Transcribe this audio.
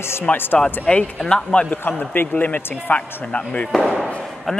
Might start to ache, and that might become the big limiting factor in that movement. And